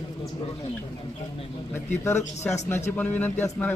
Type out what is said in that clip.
नाही, ती तर शासनाची पण विनंती असणार आहे.